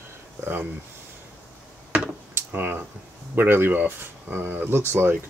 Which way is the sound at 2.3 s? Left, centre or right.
Right.